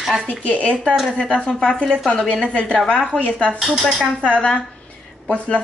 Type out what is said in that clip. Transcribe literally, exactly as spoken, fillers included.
Así que estas recetas son fáciles cuando vienes del trabajo y estás súper cansada, pues las